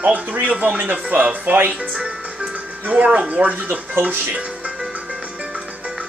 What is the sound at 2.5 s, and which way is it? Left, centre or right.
Music, right.